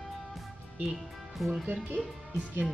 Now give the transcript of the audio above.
एक खोल करके इसके अंदर।